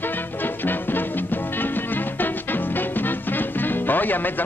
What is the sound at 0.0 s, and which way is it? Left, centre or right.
Music, left.